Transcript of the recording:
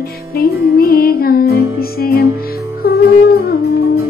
ప్రేమేగా అతిశయం.